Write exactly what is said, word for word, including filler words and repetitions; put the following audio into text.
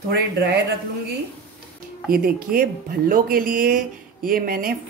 थोड़े ड्राई रख लूँगी। ये देखिए भल्लों के लिए ये मैंने।